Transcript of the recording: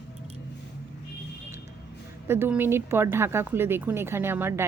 তো 2 মিনিট পর ঢাকা খুলে দেখুন এখানে আমার।